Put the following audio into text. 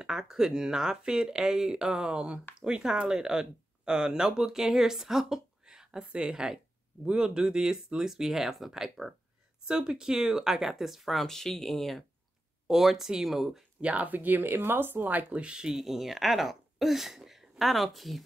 I could not fit a, what do you call it, a notebook in here. So I said, hey, we'll do this. At least we have some paper. Super cute. I got this from Shein or Temu. Y'all forgive me. It most likely Shein. I don't keep.